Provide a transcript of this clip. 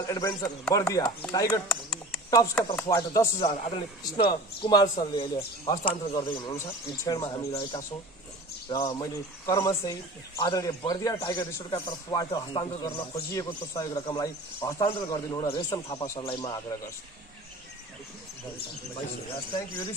Adventure Bardiya tiger टप्सका तर्फबाट 10,000 आदरणीय कृष्ण कुमार सरले अहिले हस्तान्तरण गर्दै हुनुहुन्छ। यो क्षणमा हामी रहेका छौँ र मैले कर्मसहित आदरणीय बर्दिया टाइगर रिसोर्टका तर्फबाट हस्तान्तरण गर्न खोजिएको त्यो सहयोग रकमलाई हस्तान्तरण गरिदिनु हुन रेशम थापा सरलाई म आग्रह गर्छु। Thank you.